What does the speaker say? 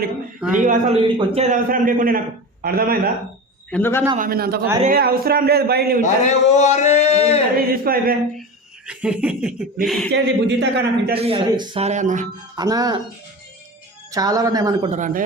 నీవు అసలు వీడికి వచ్చేది అవసరం లేకుండా నాకు అర్థమైందా? ఎందుకన్నా మా మీద అంత కోపం? అరే అవసరం లేదు భయ్, నువ్వు అరే ఓ అరే ఇంటర్వ్యూ తీసుకో అయిపోయి. నీకు ఇచ్చేది బుద్ధి తక్కువ నాకు ఇంటర్వ్యూ అది. సరే అన్న. అన్న, చాలా మంది ఏమనుకుంటారు అంటే.